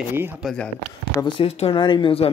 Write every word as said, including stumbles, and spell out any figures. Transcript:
Aí, rapaziada, pra vocês se tornarem meus amigos.